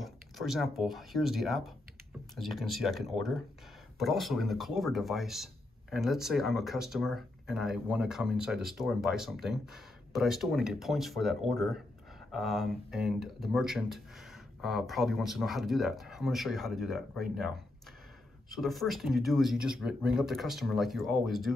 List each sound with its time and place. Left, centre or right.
0.0 s speech: centre